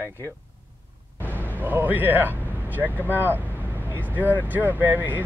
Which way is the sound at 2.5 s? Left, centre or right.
Right.